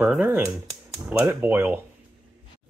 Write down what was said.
Burner and let it boil.